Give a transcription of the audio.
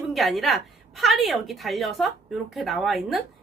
입은 게 아니라 팔이 여기 달려서 이렇게 나와 있는.